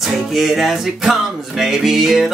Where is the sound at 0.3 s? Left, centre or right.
Centre.